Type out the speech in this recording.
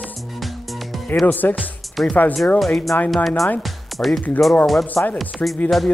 806-350-8999, or you can go to our website at streetvw.